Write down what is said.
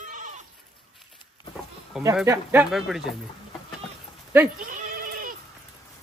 കൊമ്പെ പിടിച്ചല്ലേ?